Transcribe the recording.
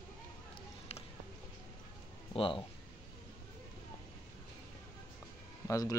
Wow, মাছগুলো।